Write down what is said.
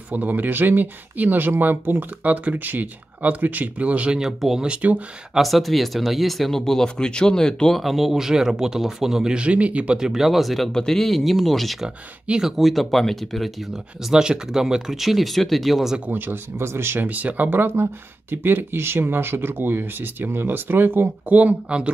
В фоновом режиме и нажимаем пункт «Отключить». Отключить приложение полностью, а соответственно, если оно было включенное, то оно уже работало в фоновом режиме и потребляло заряд батареи немножечко и какую-то память оперативную. Значит, когда мы отключили, все это дело закончилось. Возвращаемся обратно. Теперь ищем нашу другую системную настройку. Com.